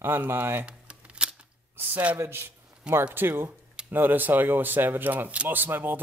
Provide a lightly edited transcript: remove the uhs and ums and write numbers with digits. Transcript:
On my Savage Mark II, notice how I go with Savage on most of my bolt